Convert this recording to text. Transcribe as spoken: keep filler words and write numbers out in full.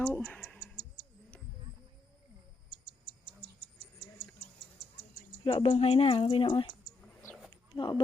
เลาะเบิ่งให้หน้าพี่น้องเอ้ย เลาะ